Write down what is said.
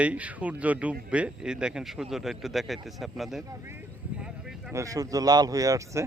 এই সূর্য ডুববে, এই দেখেন সূর্যটা একটু দেখাইতেছে আপনাদের, সূর্য লাল হয়ে আসছে।